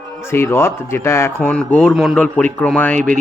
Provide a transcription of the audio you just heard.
সেই রথ যেটা এখন গৌরমণ্ডল পরিক্রমায় বেরিয়ে।